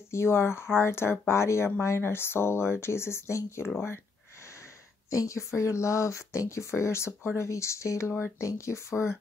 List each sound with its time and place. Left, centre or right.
0.1 s speech: left
5.1 s speech: left